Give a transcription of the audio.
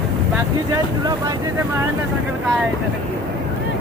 बाकी जे तुला पाहिजे ते माझ्यांना सांगेल काय आहे ते नक्की.